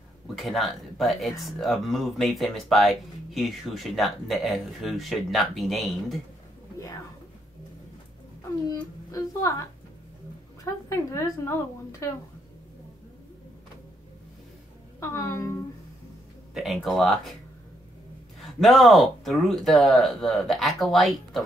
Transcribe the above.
We cannot, but it's a move made famous by he who should not be named. Yeah. There's a lot. I'm trying to think. There's another one too. The ankle lock. No, the acolyte, the